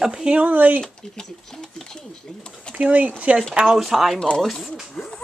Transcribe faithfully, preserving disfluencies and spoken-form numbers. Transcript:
Apparently, Because it can't be changed later. Apparently she has Alzheimer's.